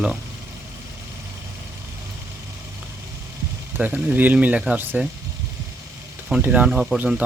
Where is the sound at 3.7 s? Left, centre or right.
Right.